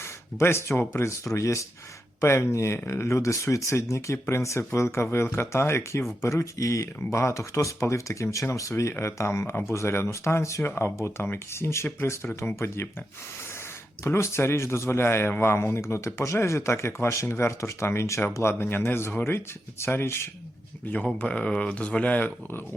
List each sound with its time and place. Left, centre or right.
0.0 s speech: left
2.2 s speech: left
6.2 s speech: left
8.8 s speech: left
14.0 s speech: left
18.6 s speech: left
21.2 s speech: centre